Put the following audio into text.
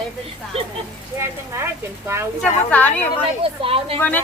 เป็นสาว แก่จังได๋เป็นสาว ไม่ใช่ผู้สาวนี่ ผู้สาว เบิ่งใน